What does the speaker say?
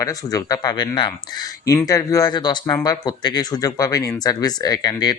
সুযোগটা পাবেন না। ইন্টারভিউ আছে 10 নাম্বার, প্রত্যেকেই সুযোগ পাবেন, in service candidate.